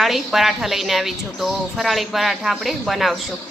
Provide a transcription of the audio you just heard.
ફરાળી પરાઠા લઈને આવી છું, તો ફરાળી પરાઠા આપણે બનાવશું.